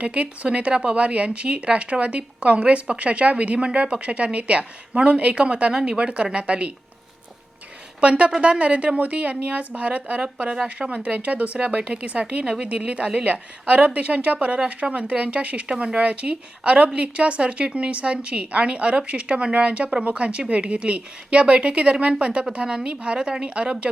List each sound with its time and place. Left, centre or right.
0.0 s speech: right
5.7 s speech: centre
6.0 s speech: right
8.0 s speech: right
10.2 s speech: right